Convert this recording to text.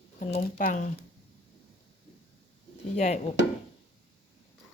ขนมปัง ที่ยายอบ